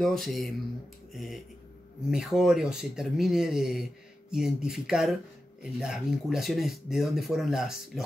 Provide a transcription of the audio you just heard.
Se mejore o se termine de identificar las vinculaciones de dónde fueron los